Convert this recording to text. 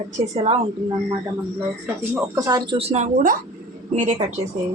Cut చేసేలా ఉంటుందన్నమాట మన బ్లౌజ్ కటింగ్. ఒక్కసారి చూసినా కూడా మీరే కట్ చేసేయచ్చు.